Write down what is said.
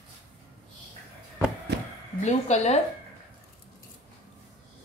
Blue colour.